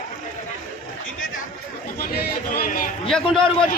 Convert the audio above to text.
ఇయ్యకుండా కొట్టి.